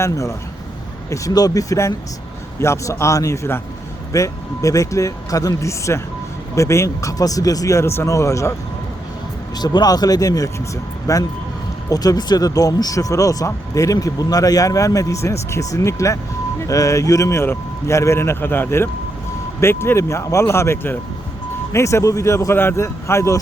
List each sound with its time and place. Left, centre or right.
0.0 s speech: left
9.6 s speech: left